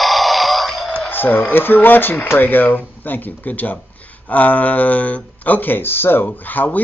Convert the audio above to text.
So if you're watching, Craigo, thank you. Good job. Okay, so how we